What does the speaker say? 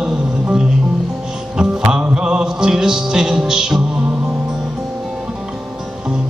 Day, on a far off distant shore.